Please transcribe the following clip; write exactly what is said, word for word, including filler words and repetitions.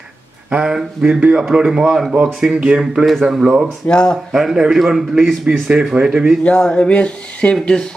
And we'll be uploading more unboxing, gameplays and vlogs. Yeah. And everyone, please be safe, right, Abhi? Yeah, we save this.